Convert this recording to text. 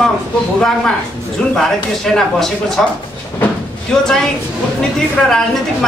को भूभागमा जुन भारतीय सेना बसेको छ त्यो चाहिँ कूटनीतिक र राजनीतिक।